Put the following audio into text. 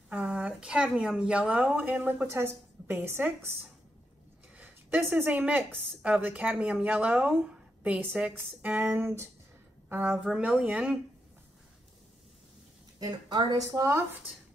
Cadmium Yellow in Liquitex Basics. This is a mix of the Cadmium Yellow, Basics, and Vermilion in Artist Loft.